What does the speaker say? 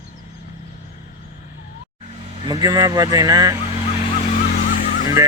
முக்கியமாக பார்த்தீங்கன்னா இந்த